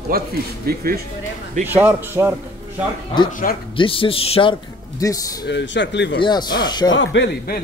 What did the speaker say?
What fish? Big fish? Big Shark, shark. Shark? Ah, shark. This is shark. This. Shark liver. Yes, shark. Ah, belly, belly.